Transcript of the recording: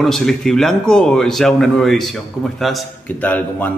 Celeste y Blanco, ya una nueva edición. ¿Cómo estás? ¿Qué tal? ¿Cómo andan?